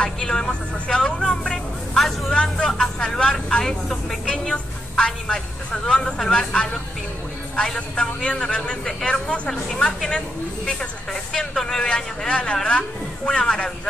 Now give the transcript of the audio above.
Aquí lo vemos asociado a un hombre ayudando a salvar a estos pequeños animalitos, ayudando a salvar a los pingüinos. Ahí los estamos viendo, realmente hermosas las imágenes. Fíjense ustedes, 109 años de edad, la verdad, una maravilla.